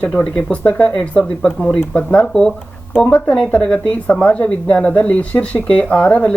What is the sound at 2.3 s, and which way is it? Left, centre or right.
Speech, centre.